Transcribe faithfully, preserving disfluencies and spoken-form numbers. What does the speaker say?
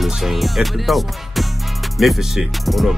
Machine at the door. Memphis shit. What up?